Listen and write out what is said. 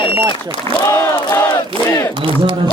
А зараз.